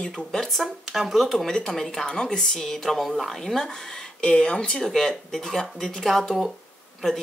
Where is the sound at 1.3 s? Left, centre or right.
Centre.